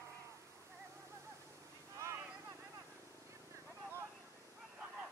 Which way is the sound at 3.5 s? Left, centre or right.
Right.